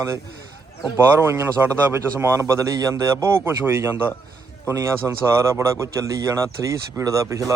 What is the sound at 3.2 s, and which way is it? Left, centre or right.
Speech, right.